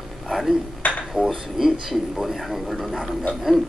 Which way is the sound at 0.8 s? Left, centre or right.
Left.